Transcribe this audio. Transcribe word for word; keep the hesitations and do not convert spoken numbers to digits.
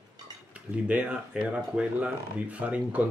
L'idea era quella di far incontrare.